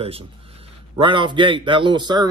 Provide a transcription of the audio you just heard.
Right off gate, that little servo.